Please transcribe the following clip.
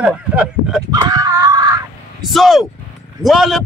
So wale.